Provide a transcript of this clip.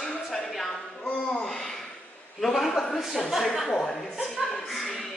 Ci arriviamo. Oh, 90 flessioni, sei fuori. Sì.